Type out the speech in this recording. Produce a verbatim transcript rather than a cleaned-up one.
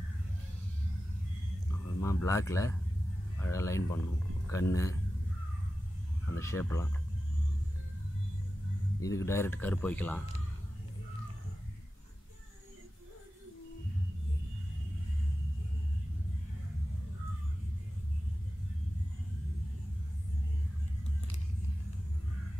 அப்புறமா பிளாக்கில் அழகாக லைன் பண்ணணும், கண் அந்த ஷேப்லாம். இதுக்கு டைரக்ட் கருப்பு வைக்கலாம்.